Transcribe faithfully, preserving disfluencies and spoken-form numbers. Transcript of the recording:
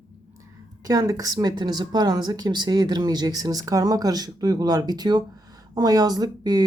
Kendi kısmetinizi, paranızı kimseye yedirmeyeceksiniz. Karma karışık duygular bitiyor. Ama yazlık bir